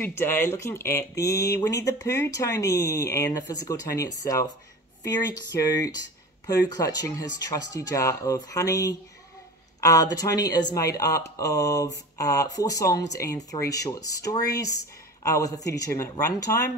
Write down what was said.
Today looking at the Winnie the Pooh Tonie and the physical Tonie itself. Very cute. Pooh clutching his trusty jar of honey. The Tonie is made up of 4 songs and 3 short stories with a 32-minute runtime.